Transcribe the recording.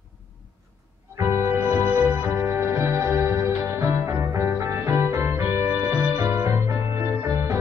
(no speech)